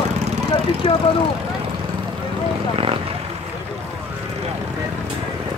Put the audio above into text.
Il a piqué un ballon.